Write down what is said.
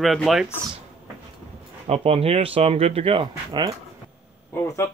Red lights up on here, so I'm good to go. All right. Well, with